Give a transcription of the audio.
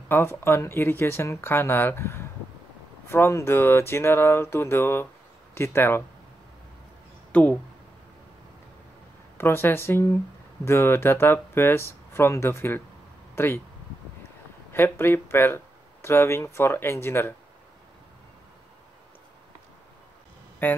Of an irrigation canal from the general to the detail. 2. Processing the database from the field. 3. Have prepared drawing for engineer. And